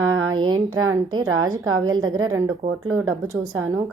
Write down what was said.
ఏంట్రా అంటే రాజు కావ్యాల దగ్గర 2 కోట్లు డబ్బు చూశాను.